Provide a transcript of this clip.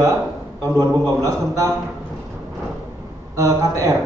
Tahun 2014 tentang KTR.